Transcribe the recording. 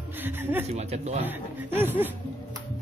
Si macet doang.